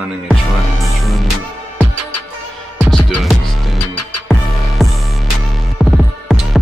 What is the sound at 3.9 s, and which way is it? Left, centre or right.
Music, left.